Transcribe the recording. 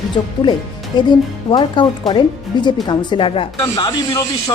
অভিযোগ তুলে এদিন ওয়ার্কআউট করেন বিজেপি কাউন্সিলররা। নারী বিরোধী।